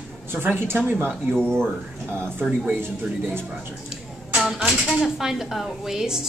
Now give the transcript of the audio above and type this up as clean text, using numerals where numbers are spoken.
So Frankie, tell me about your 30 Ways in 30 Days project. I'm trying to find ways.